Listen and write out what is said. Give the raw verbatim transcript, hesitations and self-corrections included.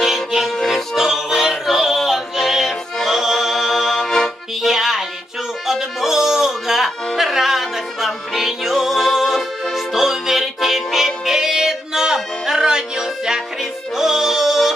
День Христово Рождество. Я лечу от Бога, радость вам принес, что в вертепе бедном родился Христос.